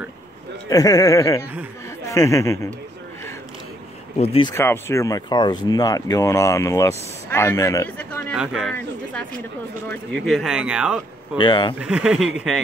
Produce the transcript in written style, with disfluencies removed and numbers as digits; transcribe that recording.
With these cops here, my car is not going on unless I'm in it. Music on in the car, and he just asked me to close the doors. You could hang out. Yeah. You can hang.